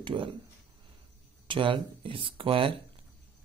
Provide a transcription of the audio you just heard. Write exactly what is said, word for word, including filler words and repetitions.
Twelve twelve square.